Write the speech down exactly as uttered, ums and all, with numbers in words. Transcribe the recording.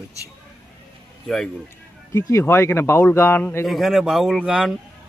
হচ্ছে। জয় গুরু। কি কি হয় এখানে? বাউল গান এগুলো? এখানে বাউল গান।